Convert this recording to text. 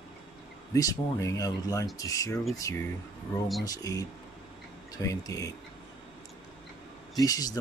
This morning I would like to share with you Romans 8:28. This is the